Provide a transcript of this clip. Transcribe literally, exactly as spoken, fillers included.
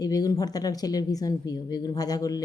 এই বেগুন ভর্তাটা ছেলের ভীষণ প্রিয়, বেগুন ভাজা করলে।